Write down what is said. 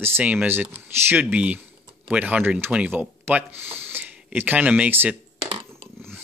the same as it should be with 120 volt, but it kind of makes it.